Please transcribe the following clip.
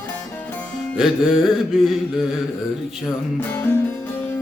Edeb ile erkan.